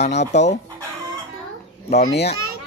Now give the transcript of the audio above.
បានឲ្យទោសដល់អ្នក។